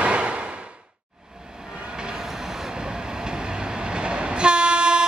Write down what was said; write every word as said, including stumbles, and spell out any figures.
(no speech)